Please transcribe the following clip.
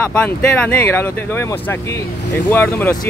Pantera Negra, lo vemos aquí, el jugador número 7.